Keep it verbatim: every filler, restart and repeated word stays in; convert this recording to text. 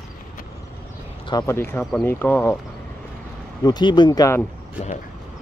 ครับสวัสดีครับวันนี้ก็ อยู่ที่บึงกาฬนะฮะ